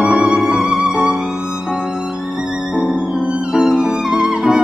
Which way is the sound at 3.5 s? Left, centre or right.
Centre.